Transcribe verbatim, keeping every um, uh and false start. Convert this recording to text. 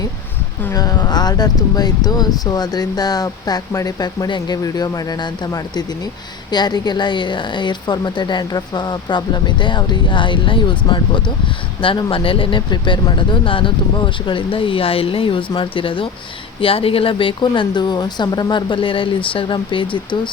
Order ತುಂಬ ಇತ್ತು, so ಅದರಿಂದ ಪ್ಯಾಕ್ ಮಾಡಿ ಪ್ಯಾಕ್ ಮಾಡಿ ಹಂಗೆ ವೀಡಿಯೋ ಮಾಡೋಣ ಅಂತ ಮಾಡ್ತಿದ್ದೀನಿ. ಯಾರಿಗೆಲ್ಲ ಏರ್ ಫಾಲ್ ಮತ್ತು ಡ್ಯಾಂಡ್ರಫ್ ಪ್ರಾಬ್ಲಮ್ ಇದೆ, ಅವರು ಈ ಆಯಿಲ್ನ ಯೂಸ್ ಮಾಡ್ಬೋದು. ನಾನು ಮನೇಲೇ ಪ್ರಿಪೇರ್ ಮಾಡೋದು. ನಾನು ತುಂಬ ವರ್ಷಗಳಿಂದ ಈ ಆಯಿಲ್ನೇ ಯೂಸ್ ಮಾಡ್ತಿರೋದು. ಯಾರಿಗೆಲ್ಲ ಬೇಕು, ನಂದು ಸಂಭ್ರಮ herbal hair oil Instagram page ಇತ್ತು.